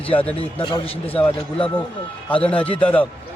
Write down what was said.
आदरणीय एकनाथरावजी शिंदे साहेब, आदरणीय गुलाबभाऊ, आदरणीय अजितदादा.